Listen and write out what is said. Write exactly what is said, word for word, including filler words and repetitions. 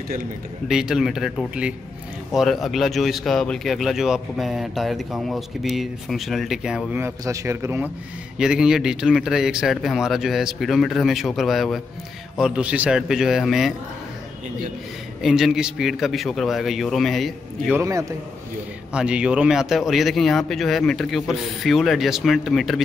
Digital meter है। Digital meter है totally. और अगला जो इसका, बल्कि अगला जो आपको मैं टायर दिखाऊंगा उसकी भी फंक्शनलिटी क्या है वो भी मैं आपके साथ शेयर करूंगा। ये देखें, ये डिजिटल मीटर है। एक साइड पे हमारा जो है स्पीडोमीटर हमें शो करवाया हुआ है और दूसरी साइड पे जो है हमें इंजन इंजन की स्पीड का भी शो करवाया गया। यूरो में है ये, यूरो में आता है, यूरो। हाँ जी, यूरो में आता है। और ये देखें यहाँ पे जो है मीटर के ऊपर fuel adjustment metre भी।